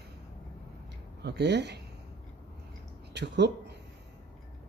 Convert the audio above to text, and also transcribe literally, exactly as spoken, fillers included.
Oke, cukup.